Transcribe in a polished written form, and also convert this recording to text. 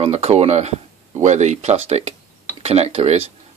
On the corner where the plastic connector is.